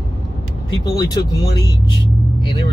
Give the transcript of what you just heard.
People only took one each, and there were